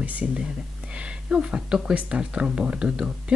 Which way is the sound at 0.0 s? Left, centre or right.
Centre.